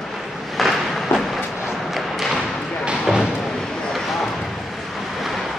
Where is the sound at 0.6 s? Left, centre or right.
Centre.